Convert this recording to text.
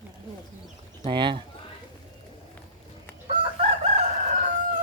ไหนอะ